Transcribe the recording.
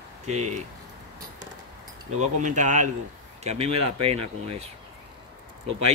Que le voy a comentar algo que a mí me da pena con eso. Los países